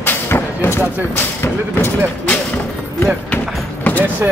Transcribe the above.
Yes, that's it. A little bit left, left, left. Yes.